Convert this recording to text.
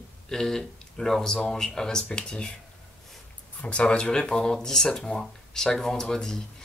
et leurs anges respectifs. Donc ça va durer pendant 17 mois, chaque vendredi.